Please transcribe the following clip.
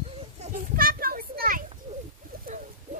Папа, устай.